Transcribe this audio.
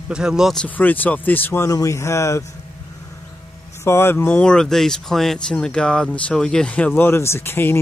We've had lots of fruits off this one, and we have 5 more of these plants in the garden, so we're getting a lot of zucchini.